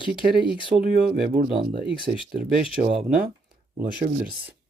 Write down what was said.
2 kere x oluyor ve buradan da x eşittir 5 cevabına ulaşabiliriz.